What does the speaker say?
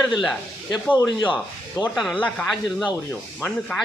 இல்லை. எப்போ உறிஞ்சும்? தோட்டம் நல்லா காஞ்சிருந்தால் உரியும். மண்.